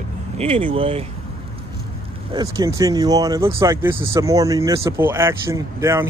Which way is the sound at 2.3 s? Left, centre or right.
Centre.